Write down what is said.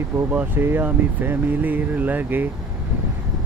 প্রবাসে আমি ফ্যামিলির লাগে।